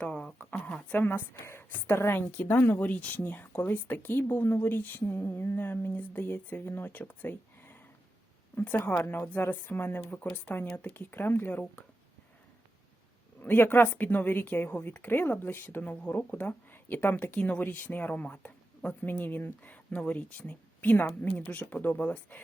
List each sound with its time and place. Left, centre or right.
0.0 s speech: centre
0.9 s a woman's voice: left
2.3 s speech: left
9.0 s speech: left
13.4 s speech: left
15.9 s speech: left